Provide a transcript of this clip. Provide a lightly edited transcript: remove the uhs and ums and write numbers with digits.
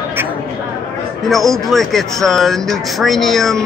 You know, Oobleck, it's neutronium.